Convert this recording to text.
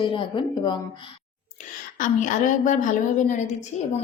রাখবেন। এবং আমি আরও একবার ভালোভাবে নেড়ে দিচ্ছি এবং।